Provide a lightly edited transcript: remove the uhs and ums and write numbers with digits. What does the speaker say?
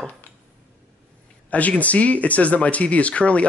As you can see, it says that my TV is currently